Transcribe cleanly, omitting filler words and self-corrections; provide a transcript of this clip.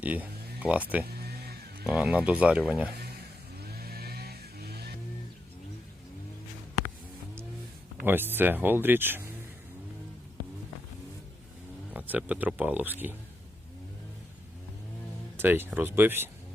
І класти на дозарювання. Ось це Голдріч. Оце Петропавловський. Цей розбився.